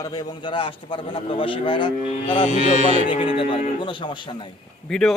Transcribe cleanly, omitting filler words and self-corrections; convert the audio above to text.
পারবে এবং যারা আসতে পারবে না প্রবাসী ভাইরা, তারা ভিডিও কলে দেখে নিতে পারবে, কোনো সমস্যা নাই। ভিডিও।